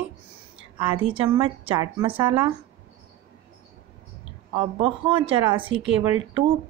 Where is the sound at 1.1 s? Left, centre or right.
Right.